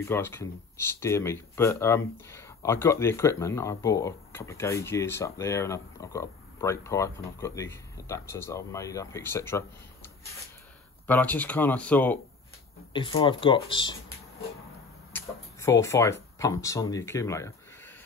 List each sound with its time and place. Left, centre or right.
0.0 s speech: centre
12.9 s speech: centre
15.1 s speech: centre